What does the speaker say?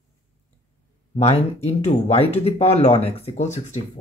Mine into y to the power ln x equals 64.